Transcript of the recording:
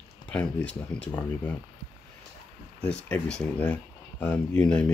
Apparently it's nothing to worry about. There's everything there. You name it.